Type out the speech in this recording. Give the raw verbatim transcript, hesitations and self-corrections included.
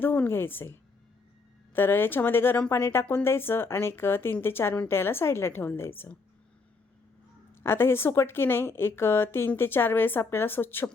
धुवून घ्यायचं आहे. तर याच्यामध्ये गरम पाणी टाकून द्यायचं आणि एक तीन ते चार मिनटं याला साईडला ठेवून द्यायचं. आता हे सुकट की नाही एक तीन ते चार वेळेस आपल्याला स्वच्छ.